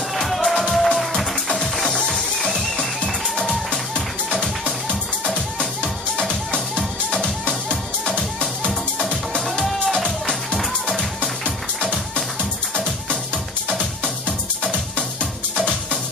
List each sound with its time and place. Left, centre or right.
0.1 s music: centre
1.3 s music: centre
8.0 s music: centre
9.7 s music: centre
14.2 s music: left